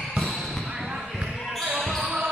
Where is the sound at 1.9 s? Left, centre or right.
Centre.